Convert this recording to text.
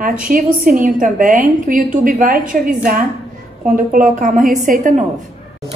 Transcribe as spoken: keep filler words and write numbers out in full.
Ativa o sininho também, que o YouTube vai te avisar quando eu colocar uma receita nova.